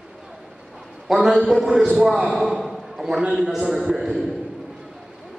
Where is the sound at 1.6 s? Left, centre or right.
Centre.